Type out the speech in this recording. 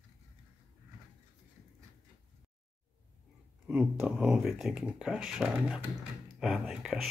Então, vamos ver, tem que encaixar, né? Ah, vai encaixar.